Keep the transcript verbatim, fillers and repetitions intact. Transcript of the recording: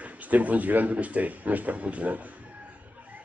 Estén funcionando, no, esté, no están funcionando.